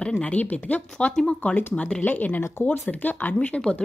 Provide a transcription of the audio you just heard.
நிறைய பேத்துக்கு ஃபாத்திமா காலேஜ் மதுரையில் என்னென்ன கோர்ஸ் இருக்குது, அட்மிஷன் பொறுத்த.